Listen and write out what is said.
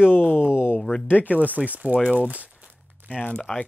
Ridiculously spoiled, and I